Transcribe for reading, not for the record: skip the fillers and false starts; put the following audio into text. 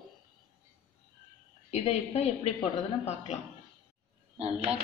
இதை இப்போ எப்படி போடுறதுன்னு பார்க்கலாம். நல்லா.